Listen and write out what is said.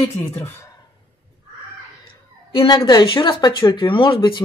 Литров. Иногда, еще раз подчеркиваю, может быть